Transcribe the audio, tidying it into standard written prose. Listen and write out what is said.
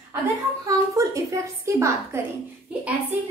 अगर हम harmful effects की बात करें कि ऐसे